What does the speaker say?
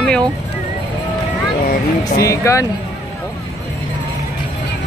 Oh. Sikan.